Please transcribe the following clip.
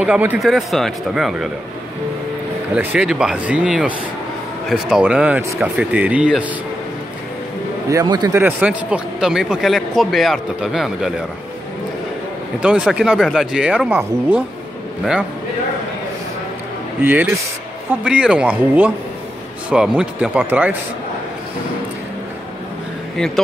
Lugar muito interessante, tá vendo, galera? Ela é cheia de barzinhos, restaurantes, cafeterias. E é muito interessante também porque ela é coberta, tá vendo, galera? Então isso aqui, na verdade, era uma rua, né? E eles cobriram a rua, só há muito tempo atrás. Então